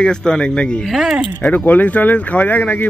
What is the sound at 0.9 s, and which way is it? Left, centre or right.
Speech, centre.